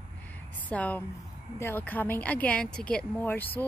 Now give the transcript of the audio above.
So they're coming again to get more soil.